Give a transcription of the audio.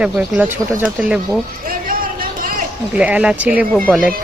লেবু, এগুলো ছোট জাতের লেবু, এগুলো এলাচি লেবু বলে।